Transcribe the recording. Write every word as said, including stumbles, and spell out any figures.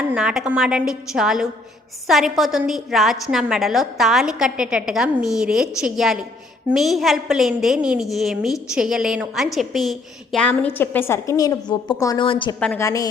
నాటకమాడండి చాలు, సరిపోతుంది. రాజ్ నా మెడలో తాళి కట్టేటట్టుగా మీరే చెయ్యాలి, మీ హెల్ప్ లేనిదే నేను ఏమీ చెయ్యలేను అని చెప్పి యామిని చెప్పేసరికి నేను ఒప్పుకోను అని చెప్పాను. కానీ.